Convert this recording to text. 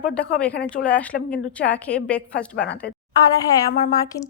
তারপর দেখো আমি এখানে চলে আসলাম কিন্তু চা খেয়ে ব্রেকফাস্ট বানাতে। আর হ্যাঁ, আমার মা কিন্তু